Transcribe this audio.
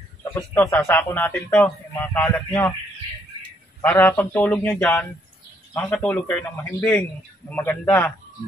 Tapos to, sasako natin to, yung mga kalat nyo. Para pagtulog nyo dyan, makakatulog kayo ng mahimbing, ng maganda.